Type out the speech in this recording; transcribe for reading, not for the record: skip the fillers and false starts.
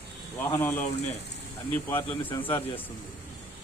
వాహనంలో ఉండే అన్ని పార్ట్లని సెన్సార్ చేస్తుంది.